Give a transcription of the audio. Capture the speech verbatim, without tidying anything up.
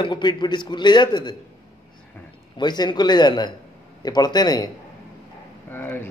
हमको पीट पीट स्कूल ले जाते थे, वैसे इनको ले जाना है। ये पढ़ते नहीं है।